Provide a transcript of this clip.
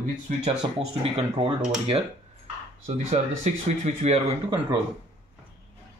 Which switch are supposed to be controlled over here. So these are the 6 switch which we are going to control.